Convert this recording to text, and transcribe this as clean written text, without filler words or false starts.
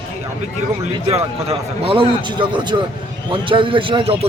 আপনি কীরকম লিড দেওয়ার কথা আশা করেন? ভালো হচ্ছে, যত পঞ্চায়েত ইলেকশনে যত।